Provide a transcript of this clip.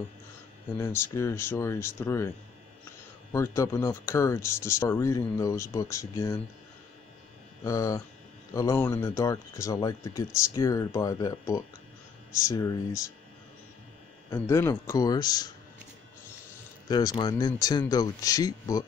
and then Scary Stories 3. Worked up enough courage to start reading those books again. Alone in the Dark, because I like to get scared by that book series. And then, of course, there's my Nintendo cheat book.